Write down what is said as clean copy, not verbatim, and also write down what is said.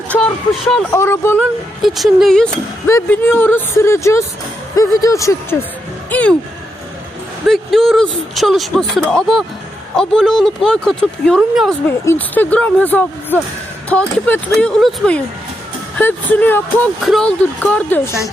Çarpışan arabanın içindeyiz ve biniyoruz, süreceğiz ve video çekeceğiz. İyu. Bekliyoruz çalışmasını ama abone olup like atıp yorum yazmayı, Instagram hesabımıza takip etmeyi unutmayın. Hepsini yapan kraldır kardeş.